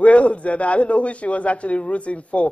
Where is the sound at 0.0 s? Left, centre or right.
Left.